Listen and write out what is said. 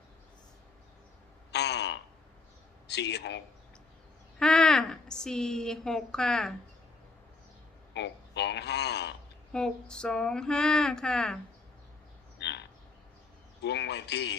546 546ค่ะ 625 625ค่ะ วงไว้ที่